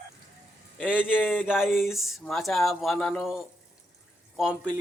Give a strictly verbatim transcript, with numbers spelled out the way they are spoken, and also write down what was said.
এই যে গাইস, মাচা বানানো কমপ্লিট।